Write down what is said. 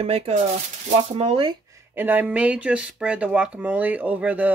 Make a guacamole, and I may just spread the guacamole over the